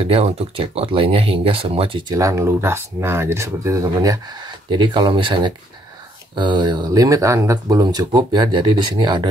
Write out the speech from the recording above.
Dia untuk check out lainnya hingga semua cicilan lunas. Nah, jadi seperti itu teman-teman ya. Jadi kalau misalnya limit Anda belum cukup ya, jadi di sini ada